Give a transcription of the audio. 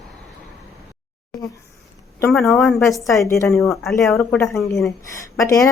ತುಂಬ ನೋವು ಅನುಭವಿಸ್ತಾ ಇದ್ದೀರಾ ನೀವು ಅಲ್ಲಿ, ಅವರು ಕೂಡ ಹಾಗೇನೆ. ಬಟ್.